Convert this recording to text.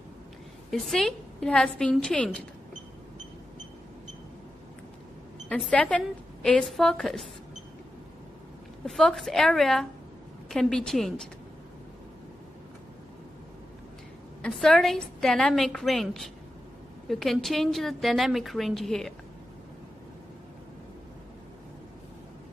You see, it has been changed. And second is focus. The focus area can be changed. And third is dynamic range. You can change the dynamic range here.